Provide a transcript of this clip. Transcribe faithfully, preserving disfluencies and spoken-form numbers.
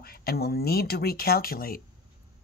and will need to recalculate.